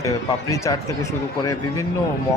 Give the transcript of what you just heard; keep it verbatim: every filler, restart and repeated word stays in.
পাপড়ি চাট থেকে শুরু করে বিভিন্ন।